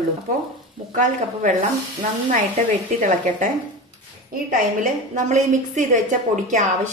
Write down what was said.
അപ്പോൾ 3/4 കപ്പ് വെള്ളം നന്നായിട്ട് വെട്ടി തിളയ്ക്കട്ടെ. ഈ ടൈമിൽ നമ്മൾ ഈ മിക്സ് ചെയ്ത് വെച്ച പൊടിക്ക്.